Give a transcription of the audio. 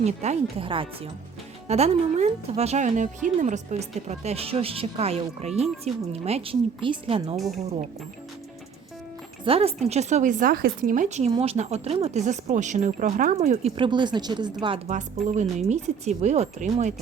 Та інтеграцію. На даний момент вважаю необхідним розповісти про те, що ж чекає українців у Німеччині після Нового року. Зараз тимчасовий захист в Німеччині можна отримати за спрощеною програмою, і приблизно через 2-2,5 місяці ви отримуєте.